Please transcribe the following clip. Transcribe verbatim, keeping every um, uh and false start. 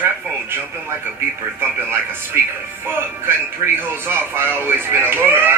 Trap phone jumping like a beeper, thumping like a speaker. Fuck. Cutting pretty hoes off, I always been a loner. I